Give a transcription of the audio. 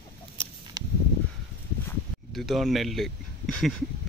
இதுதான் நெல்.